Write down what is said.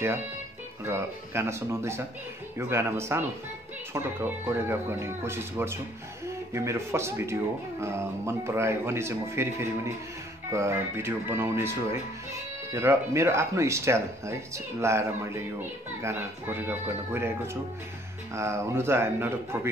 र गाना सुन्नुहुँदैछ। यो गानामा सानो छोटो कोरियोग्राफ गर्ने कोसिस गर्छु। यो मेरो फर्स्ट भिडियो हो। मन परायो भने चाहिँ म फेरि फेरि पनि भिडियो बनाउने छु है। र मेरो आफ्नो स्टाइल है लाएर मैले यो गाना कोरियोग्राफ गर्न गइरहेको छु। हुनु त I'm not a.